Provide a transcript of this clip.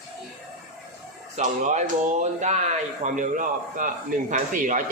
200 โวลต์ได้ความเร็วรอบก็ 1,400